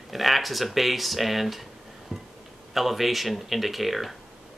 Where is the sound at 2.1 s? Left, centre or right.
Centre.